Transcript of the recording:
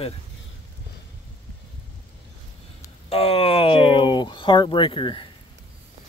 Oh, heartbreaker.